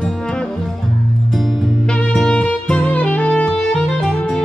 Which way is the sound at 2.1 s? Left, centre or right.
Centre.